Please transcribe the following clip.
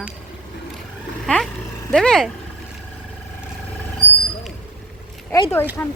হ্যাঁ দেবে, এই তো এখান।